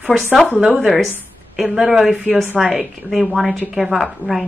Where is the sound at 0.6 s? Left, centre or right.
Right.